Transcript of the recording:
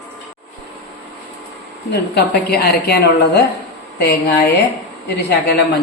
കപ്പയ്ക്ക് അരയ്ക്കാനുള്ളത് തേങ്ങായെ, ഒരു ശകലം.